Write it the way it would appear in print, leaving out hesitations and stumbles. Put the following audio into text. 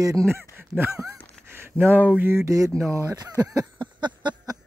Didn't. No, no, you did not.